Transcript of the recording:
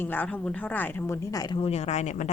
ๆ แล้วทำบุญเท่าไหร่ทำบุญที่ไหนทำบุญอย่างไรเนี่ยมัน